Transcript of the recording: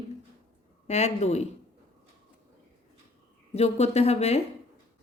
1 2 যোগ করতে হবে।